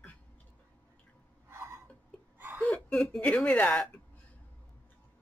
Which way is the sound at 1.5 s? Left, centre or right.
Right.